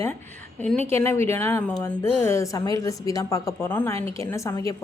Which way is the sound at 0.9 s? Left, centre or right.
Centre.